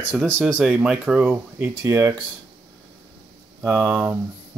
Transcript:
So this is a micro ATX.